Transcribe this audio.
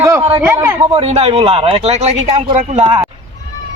খবরই নাই বলার, একলা একলা কি কাম করে কুলা।